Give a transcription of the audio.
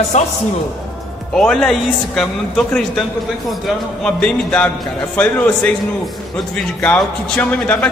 É só o símbolo. Olha isso, cara, não tô acreditando que eu tô encontrando uma BMW, cara. Eu falei pra vocês no outro vídeo de carro que tinha uma BMW.